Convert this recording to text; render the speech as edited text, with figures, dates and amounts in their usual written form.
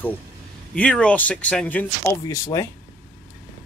Euro 6 engine, obviously.